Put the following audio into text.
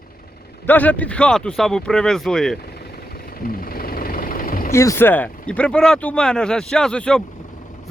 Даже під хату саму привезли. І все. І препарат у мене вже зараз ось.